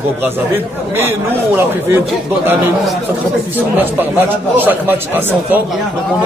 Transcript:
Brazzaville. Mais nous, on a préféré d'entamer cette compétition match par match, chaque match à son temps. Donc on